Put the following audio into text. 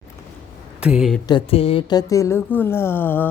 తేట తేట తెలుగులా.